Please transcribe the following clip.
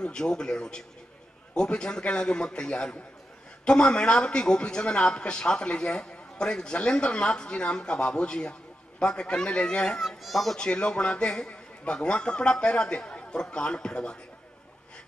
जोग लेनो चाहिए। गोपीचंद कहने लगे मैं तैयार हूं। तो मां मैणावती गोपीचंद ने आपके साथ ले जाए और एक जलेंद्र नाथ जी नाम का बाबू जी है, बाके कन्ने ले जाए, बाको चेलो बना दे है, भगवान कपड़ा पहरा दे और कान फड़वा दे।